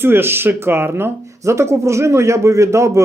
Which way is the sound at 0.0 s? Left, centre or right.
Right.